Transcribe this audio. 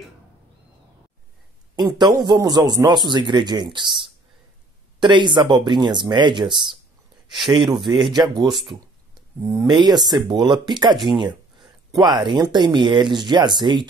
Então vamos aos nossos ingredientes. 3 abobrinhas médias, cheiro verde a gosto, meia cebola picadinha, 40 ml de azeite.